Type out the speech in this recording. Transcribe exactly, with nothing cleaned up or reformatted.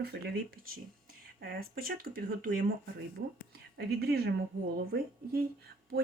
Мікрохвильовій печі. Спочатку підготуємо рибу, відріжемо голови їй.